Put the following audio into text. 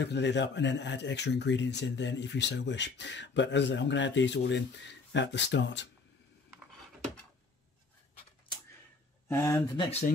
Open the lid up and then add extra ingredients in then if you so wish. But as I say, I'm going to add these all in at the start. And the next thing